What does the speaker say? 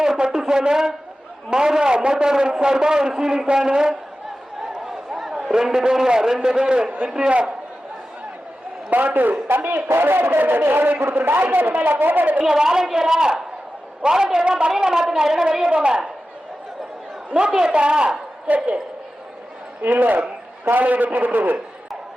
ஒரு பட்டு சேலை, மாதா மோட்டார் ஒர்க் சார்பா ஒரு சீலிங் ஃபேனு. ரெண்டு பேருயா, ரெண்டு பேரு வெற்றியா மாட்டு. தம்பி, போட்டோ எடுக்கிற தம்பி. காலை கொடுத்துருங்க. பேரிகேடு மேல போட்டோ எடுக்கிறீங்க. வாலண்டியரா? வாலண்டியர் தான் பனியனை மாத்துங்க, இல்லைன்னா வெளியே போங்க. 108ஆ? சரி சரி. இல்ல, காலை வெற்றி பெற்றது.